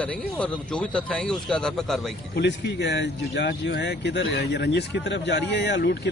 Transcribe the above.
करेंगे और जो भी तथ्य आएंगे उसके आधार पर कार्रवाई की। पुलिस की जो जांच जो है किधर है, ये रंजिश की तरफ जा रही है या लूट की?